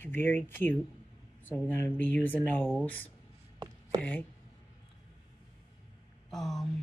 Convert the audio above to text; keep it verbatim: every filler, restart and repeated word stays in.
Very cute. So we're gonna be using those. Okay. Um.